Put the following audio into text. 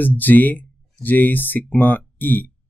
J, J is sigma E.